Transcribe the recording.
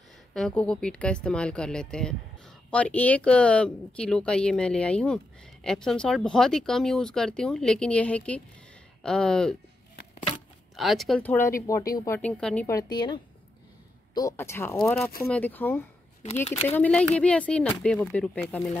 Cocopeat का इस्तेमाल कर लेते हैं। और 1 किलो का ये मैं ले आई हूँ एप्सम सॉल्ट, बहुत ही कम यूज़ करती हूँ, लेकिन यह है कि आजकल थोड़ा रिपोर्टिंग वपोर्टिंग करनी पड़ती है ना। तो अच्छा, और आपको मैं दिखाऊँ ये कितने का मिला है, ये भी ऐसे ही 90-90 रुपये का मिला।